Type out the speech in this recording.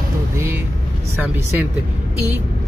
De San Vicente. Y